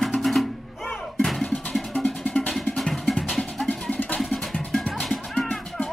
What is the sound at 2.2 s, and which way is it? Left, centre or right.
Music, left.